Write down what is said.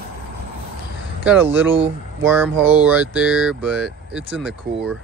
Got a little wormhole right there, but it's in the core.